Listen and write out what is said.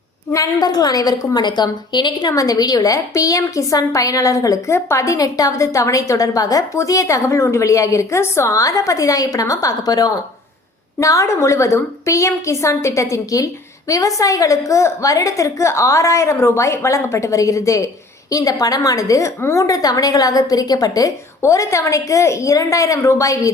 நண்பர்கள் அனைவருக்கும் வணக்கம். இன்னைக்கு நம்ம அந்த வீடியோல PM Kisan பயனாளர்களுக்கு 18வது தவணை தொடர்பாக புதிய தகவல் ஒன்று வெளியாகியிருக்கு. ஸோ அதை பத்தி தான் இப்போ நம்ம பார்க்க போறோம். நாடு முழுவதும் PM Kisan திட்டத்தின் கீழ் விவசாயிகளுக்கு வருடத்திற்கு 6000 ரூபாய் வழங்கப்பட்டு வருகிறது. இந்த பணமானது 3 தவணைகளாக பிரிக்கப்பட்டு ஒரு தவணைக்கு 2000 ரூபாய்.